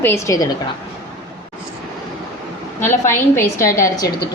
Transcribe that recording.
Paste ചെയ്തെടുക്കണം. നല്ല fine പേസ്റ്റായിട്ട് അരച്ചെടുത്തിട്ടുണ്ട്.